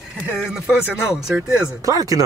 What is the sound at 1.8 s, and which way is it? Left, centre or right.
Speech, right.